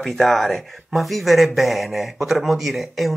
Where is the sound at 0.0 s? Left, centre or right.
Centre.